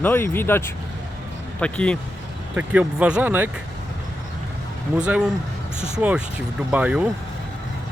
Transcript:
No i widać taki obwarzanek Muzeum Przyszłości w Dubaju.